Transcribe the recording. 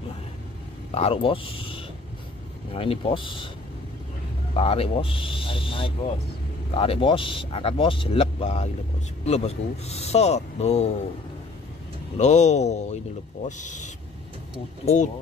Taruh bos. Nah ini bos. Tarik bos. Tarik naik bos. Tarik bos, angkat bos, jelek bah ini bos. Lo bosku, set tuh. Loh, ini lo bos. Putus.